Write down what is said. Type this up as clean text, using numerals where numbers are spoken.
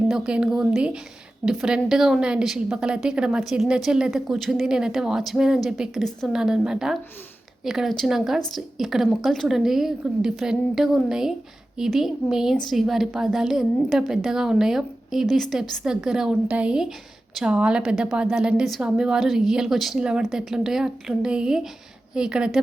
కింద ఒక ఏనుగు ఉంది. డిఫరెంట్గా ఉన్నాయండి శిల్పకళ అయితే. ఇక్కడ మా చిన్న చెల్లి అయితే కూర్చుంది, నేనైతే వాచ్మెన్ అని చెప్పి ఎక్కిరిస్తున్నాను అనమాట. ఇక్కడ వచ్చినాక ఇక్కడ మొక్కలు చూడండి, డిఫరెంట్గా ఉన్నాయి. ఇది మెయిన్ శ్రీవారి పాదాలు ఎంత పెద్దగా ఉన్నాయో. ఇది స్టెప్స్ దగ్గర ఉంటాయి. చాలా పెద్ద పాదాలండి. స్వామివారు రియల్గా వచ్చి నిలబడితే ఎట్లుంటాయో అట్లుంటాయి. ఇక్కడైతే.